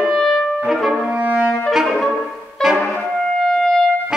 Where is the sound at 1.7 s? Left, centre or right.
Centre.